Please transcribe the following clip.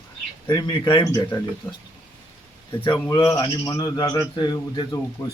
तरी मी कायम भेटायला येत असतो. त्याच्यामुळं आणि मनोजदादाचं उद्याचं उपोषण.